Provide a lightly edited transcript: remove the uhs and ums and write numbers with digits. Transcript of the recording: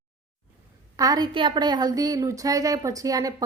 આ રીતે આપણે હલ્દી લૂછાઈ જાય પછી આને.